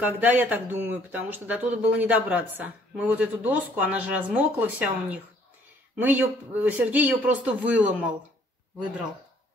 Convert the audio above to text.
Когда, я так думаю, потому что до туда было не добраться. Мы вот эту доску, она же размокла вся у них. Сергей ее просто выломал, выдрал.